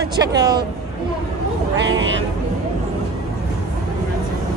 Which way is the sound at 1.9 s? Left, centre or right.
Right.